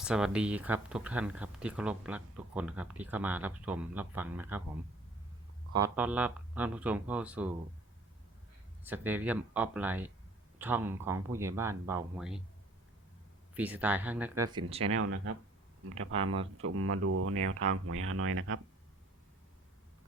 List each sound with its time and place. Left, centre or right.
0.0 s speech: centre
5.7 s speech: centre
8.8 s speech: centre
13.5 s speech: centre
14.8 s speech: right
16.1 s speech: centre
16.6 s speech: right